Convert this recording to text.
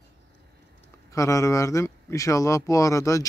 kararı verdim. İnşallah bu arada.